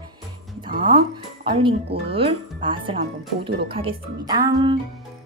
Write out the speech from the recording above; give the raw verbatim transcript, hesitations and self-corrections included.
그래서 얼린 꿀 맛을 한번 보도록 하겠습니다.